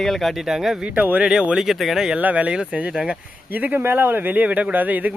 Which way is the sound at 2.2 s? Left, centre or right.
Right.